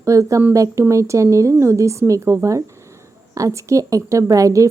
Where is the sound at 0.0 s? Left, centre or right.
Right.